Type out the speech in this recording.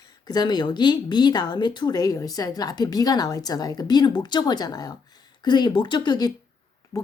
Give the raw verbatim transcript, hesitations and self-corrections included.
그 다음에 여기 me 다음에 to lay aside는 앞에 me가 나와 있잖아요. 그러니까 me는 목적어잖아요. 그래서 이 목적격이.